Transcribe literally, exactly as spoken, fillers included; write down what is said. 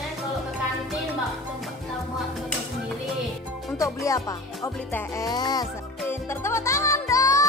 Kalau ke kantin bawa bawa botol sendiri. Untuk beli apa? Oh, beli T S. Pinter, tepuk tangan dong.